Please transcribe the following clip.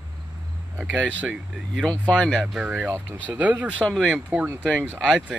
Okay, so you don't find that very often. So those are some of the important things I think.